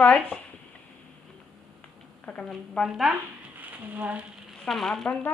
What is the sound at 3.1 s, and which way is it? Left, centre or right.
Speech, right.